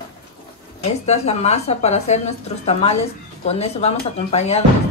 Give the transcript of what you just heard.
Esta es la masa para hacer nuestros tamales. Con eso vamos a acompañar.